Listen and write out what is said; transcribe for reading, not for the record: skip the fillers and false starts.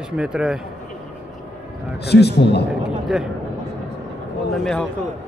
Метрэ 100 буолла. Эргийдэ. Онно эмиэ халкы.